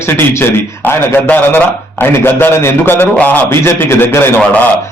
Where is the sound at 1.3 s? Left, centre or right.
Left.